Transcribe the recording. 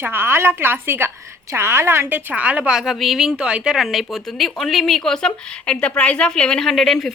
చాలా క్లాసీగా, చాలా అంటే చాలా బాగా వీవింగ్తో అయితే రన్ అయిపోతుంది. ఓన్లీ మీకోసం at the price of 1150.